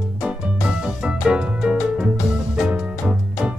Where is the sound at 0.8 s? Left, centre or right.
Centre.